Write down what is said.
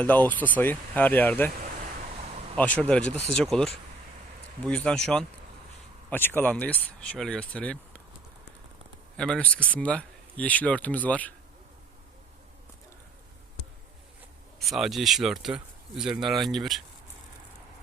Ağustos ayı her yerde aşırı derecede sıcak olur. Bu yüzden şu an açık alandayız. Şöyle göstereyim. Hemen üst kısımda yeşil örtümüz var. Sadece yeşil örtü. Üzerinde herhangi bir